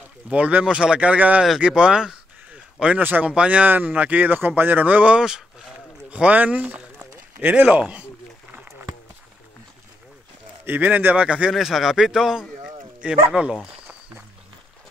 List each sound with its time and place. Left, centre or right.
0.3 s speech: right
1.6 s a sound: centre
3.0 s speech: right
3.3 s speech: centre
10.6 s speech: right
11.2 s speech: centre
11.5 s speech: centre